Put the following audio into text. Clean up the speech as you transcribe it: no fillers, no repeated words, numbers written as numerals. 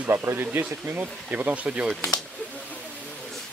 Пройдет 10 минут, и потом что делать людям?